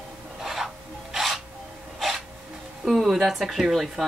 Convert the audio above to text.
Ooh, that's actually really fun.